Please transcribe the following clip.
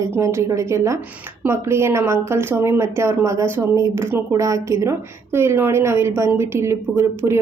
ಯಜಮಾನ್ರಿಗಳಿಗೆಲ್ಲ. ಮಕ್ಕಳಿಗೆ ನಮ್ಮ ಅಂಕಲ್ ಸ್ವಾಮಿ ಮತ್ತು ಅವ್ರ ಮಗ ಸ್ವಾಮಿ ಇಬ್ಬರೂ ಕೂಡ ಹಾಕಿದ್ರು. ಸೊ ಇಲ್ಲಿ ನೋಡಿ, ನಾವು ಇಲ್ಲಿ ಬಂದ್ಬಿಟ್ಟು ಇಲ್ಲಿ ಪುರಿ.